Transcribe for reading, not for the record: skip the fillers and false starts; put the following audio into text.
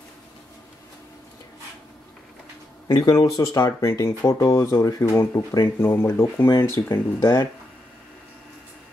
And you can also start printing photos, or if you want to print normal documents, you can do that.